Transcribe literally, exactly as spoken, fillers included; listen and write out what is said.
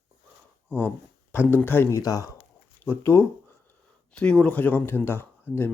어, 반등 타이밍이다. 이것도 스윙으로 가져가면 된다.